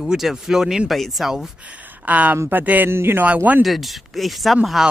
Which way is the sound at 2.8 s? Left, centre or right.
Right.